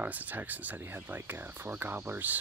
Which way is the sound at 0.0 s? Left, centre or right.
Right.